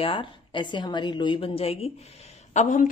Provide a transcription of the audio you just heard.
तैयार। ऐसे हमारी लोई बन जाएगी। अब हम